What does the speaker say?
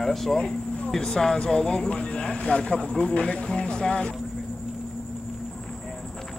That's all. See the signs all over. Got a couple Google Nick Coon signs.